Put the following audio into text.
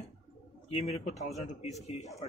ये मेरे को 1000 रुपीज़ की।